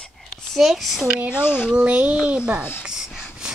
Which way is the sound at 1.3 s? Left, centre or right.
Left.